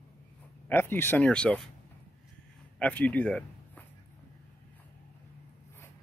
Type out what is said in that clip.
After you center yourself, after you do that,